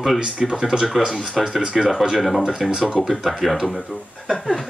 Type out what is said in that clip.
Lístky, pak mě to řekl, já jsem dostal hysterický záchvat, že je nemám, tak mě musel koupit taky na tom netu.